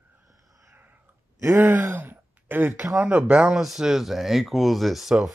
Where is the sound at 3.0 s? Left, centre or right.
Right; by 5.3 s centre.